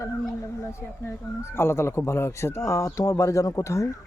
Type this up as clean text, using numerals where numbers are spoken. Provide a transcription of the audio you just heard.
আলহামদুলিল্লাহ ভালো আছি, আপনারা কেমন আছেন? আল্লাহ তাআলা খুব ভালো রাখছে। তা তোমার বাড়ি জানো কোথায়?